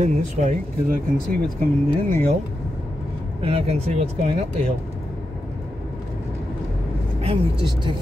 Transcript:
In this way, because I can see what's coming down the hill and I can see what's going up the hill. And we just take